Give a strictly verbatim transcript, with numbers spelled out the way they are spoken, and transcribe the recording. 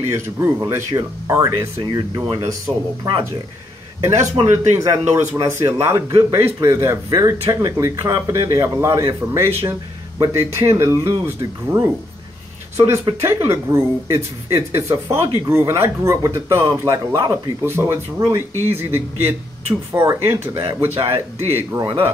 Is the groove, unless you're an artist and you're doing a solo project. And that's one of the things I notice when I see a lot of good bass players that are very technically competent, they have a lot of information, but they tend to lose the groove. So this particular groove, it's, it's, it's a funky groove, and I grew up with the thumbs like a lot of people, so it's really easy to get too far into that, which I did growing up.